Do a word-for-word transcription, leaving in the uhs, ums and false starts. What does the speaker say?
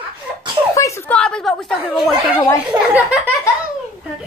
Three subscribers, but we still give away, give away.